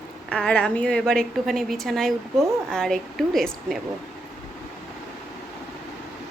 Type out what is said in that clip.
আর আমিও এবার একটুখানি বিছানায় উঠবো আর একটু রেস্ট নেব।